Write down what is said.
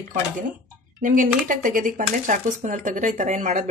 ಇಟ್ಕೊಂಡಿದ್ದೀನಿ. ನಿಮಗೆ ನೀಟಾಗಿ ತೆಗೆಯೋದಕ್ಕೆ ಬಂದರೆ ಚಾಕು ಸ್ಪೂನಲ್ಲಿ ತೆಗೆದ್ರೆ ಈ ಥರ ಏನು ಮಾಡೋದು.